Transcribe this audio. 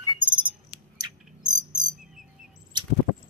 (no speech)